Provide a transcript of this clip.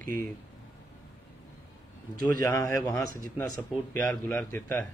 कि जो जहाँ है वहाँ से जितना सपोर्ट, प्यार, दुलार देता है।